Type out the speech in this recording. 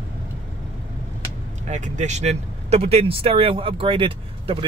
Air conditioning, double DIN stereo upgraded, double